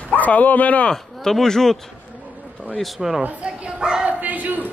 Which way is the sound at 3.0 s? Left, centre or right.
Centre.